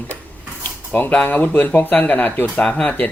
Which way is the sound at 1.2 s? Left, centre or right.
Left.